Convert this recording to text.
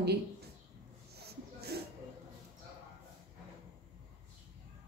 होगी।